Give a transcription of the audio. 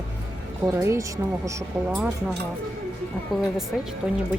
Коричневого, шоколадного. А коли висить, то ніби.